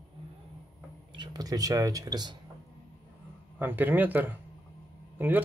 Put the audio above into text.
Подключаю через амперметр.